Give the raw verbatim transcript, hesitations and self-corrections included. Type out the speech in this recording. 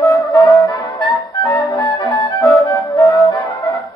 (no speech)